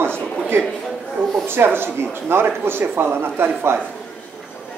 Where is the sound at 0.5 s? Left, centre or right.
Right.